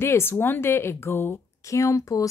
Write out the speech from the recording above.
This one day ago, Kion.